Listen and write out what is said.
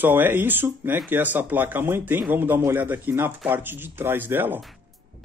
Só é isso, né, que essa placa-mãe tem. Vamos dar uma olhada aqui na parte de trás dela, ó.